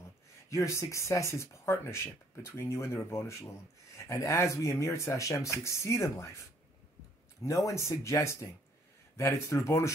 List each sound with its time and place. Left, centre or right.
0.5 s speech: left
7.4 s speech: left